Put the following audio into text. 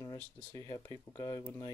Interested to see how people go when they